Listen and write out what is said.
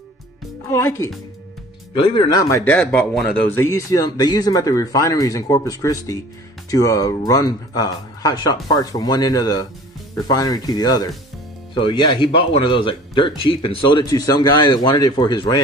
I like it. Believe it or not, my dad bought one of those. They use them at the refineries in Corpus Christi to run hotshot parts from one end of the refinery to the other. So yeah, he bought one of those like dirt cheap and sold it to some guy that wanted it for his ranch.